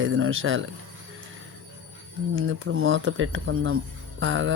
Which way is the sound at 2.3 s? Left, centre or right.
Right.